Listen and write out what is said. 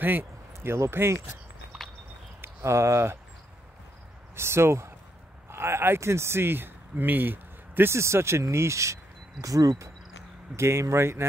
Paint, yellow paint. So I can see me. This is such a niche group game right now.